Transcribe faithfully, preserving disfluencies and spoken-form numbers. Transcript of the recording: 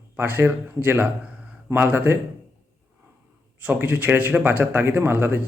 পাশের জেলা মালদাতে সব কিছু ছেড়ে ছেড়ে বাঁচার তাগিদে মালদাতে।